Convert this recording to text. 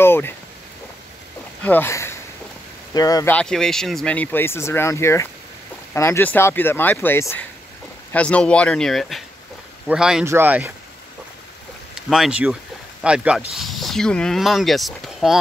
Road. There are evacuations many places around here, and I'm just happy that my place has no water near it. We're high and dry. Mind you, I've got humongous